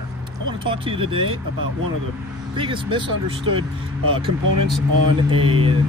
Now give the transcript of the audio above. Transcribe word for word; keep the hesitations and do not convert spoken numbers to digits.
I want to talk to you today about one of the biggest misunderstood uh, components on a, an